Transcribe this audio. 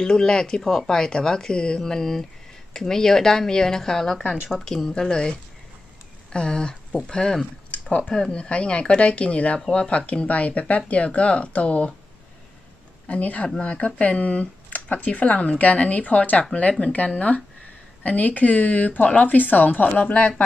รุ่นแรกที่เพาะไป แต่ว่าคือมันคือไม่เยอะได้ไม่เยอะนะคะ แล้วการชอบกินก็เลย ปลูกเพิ่ม เพาะเพิ่มนะคะ ยังไงก็ได้กินอยู่แล้ว เพราะว่าผักกินใบไปแป๊บเดียวก็โต อันนี้ถัดมาก็เป็นผักชีฝรั่งเหมือนกัน อันนี้เพาะจากเมล็ดเหมือนกันเนาะ อันนี้คือเพาะรอบที่สองเพาะรอบแรกไป